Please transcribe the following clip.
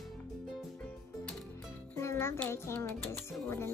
And I love that it came with this wooden